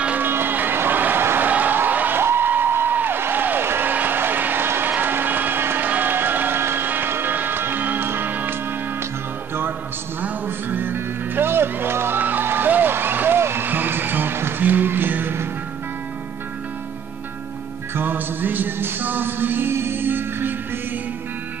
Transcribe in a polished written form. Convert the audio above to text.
Hello, darkness, my old friend. Tell it, Paul. Tell it, tell it. I've come to talk with you again, because a vision softly creeping.